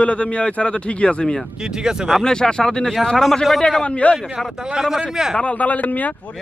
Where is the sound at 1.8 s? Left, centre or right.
Centre.